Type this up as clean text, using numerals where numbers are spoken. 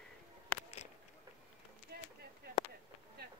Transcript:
Gel, gel, gel, gel. Gel.